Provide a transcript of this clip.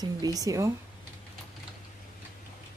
Busy oh.